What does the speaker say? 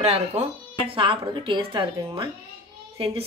இருக்கும், சாப்பிட்றதுக்கு டேஸ்ட்டாக இருக்குங்கம்மா. செஞ்சு.